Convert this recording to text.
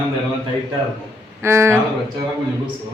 அந்த இடம்லாம் டைட்டாக இருக்கும். காலர் வச்சாதான் கொஞ்சம் லூஸ்.